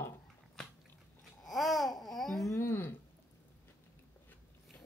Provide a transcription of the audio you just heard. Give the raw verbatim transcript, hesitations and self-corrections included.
음.